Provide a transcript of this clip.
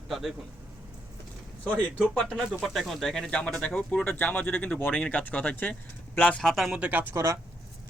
দেখুন, সরি দোপাট্টা না, দোপাট্টা এখন দেখেন, জামাটা দেখাবো। পুরোটা জামা জুড়ে কিন্তু বোরিং এর কাজ করা থাকছে, প্লাস হাতার মধ্যে কাজ করা।